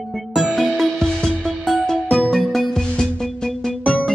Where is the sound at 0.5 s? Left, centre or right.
Centre.